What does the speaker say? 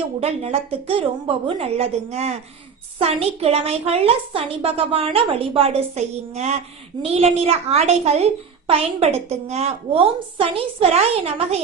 உடல் நலத்துக்கு ரொம்பவும் நல்லதுங்க. சனிக்கிழமைகள்ல சனி பகவான வழிபாடு செய்யுங்க. நீல நிற ஆடைகள் பயன்படுத்துங்க. ஓம் சனீஸ்வராய நமக.